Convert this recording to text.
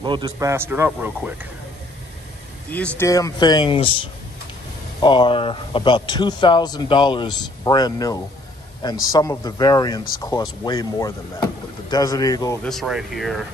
Load this bastard up real quick. These damn things are about $2,000 brand new, and some of the variants cost way more than that. But the Desert Eagle, this right here,